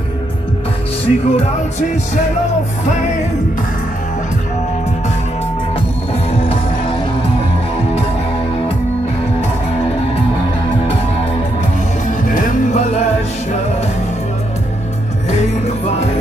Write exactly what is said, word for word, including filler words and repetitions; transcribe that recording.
Sig goddag til cellofan. Emballage hele vejen.